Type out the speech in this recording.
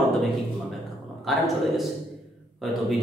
মাধ্যমে কি করলাম, ব্যাখ্যা করলাম। কারেন্ট চলে গেছে, হয়তো।